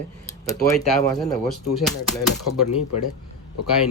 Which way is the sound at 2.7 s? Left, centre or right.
Left.